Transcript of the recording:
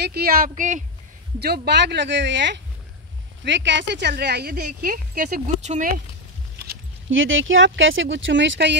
कि आपके जो बाग लगे हुए हैं वे कैसे चल रहे हैं। ये देखिए कैसे गुच्छों में, ये देखिए आप कैसे गुच्छों में इसका ये।